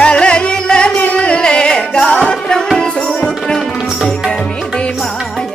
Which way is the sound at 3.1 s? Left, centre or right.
Centre.